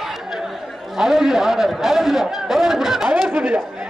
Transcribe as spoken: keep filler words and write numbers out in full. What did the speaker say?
அழகியா அழகியா அழகியா.